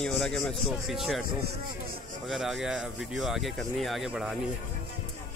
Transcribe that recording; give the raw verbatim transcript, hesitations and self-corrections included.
नहीं हो रहा कि मैं इसको पीछे हटूँ, अगर आगे वीडियो आगे करनी है, आगे बढ़ानी है।